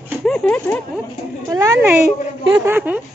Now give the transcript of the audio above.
Wala na eh.